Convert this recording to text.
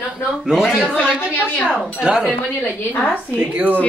No, no. No, sí. La ceremonia mía. Claro. La ceremonia de la Jenny. Ah, sí. Te quedó.